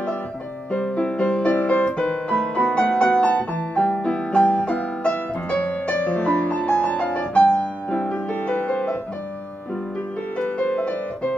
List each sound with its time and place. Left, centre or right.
0.7 s music: left
5.1 s music: left
10.4 s music: left